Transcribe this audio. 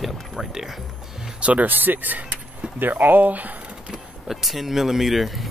Yep, right there. So there's 6. They're all a 10 millimeter.